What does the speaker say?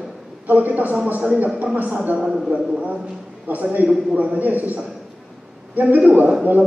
Kalau kita sama sekali nggak pernah sadar anugerah Tuhan, rasanya hidup kurang aja yang susah. Yang kedua, dalam